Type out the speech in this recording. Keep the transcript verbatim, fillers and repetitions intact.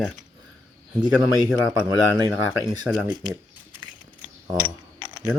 Hindi ka na mahihirapan. Wala na yung nakakainis na langit-ngit. Oh. Ganun.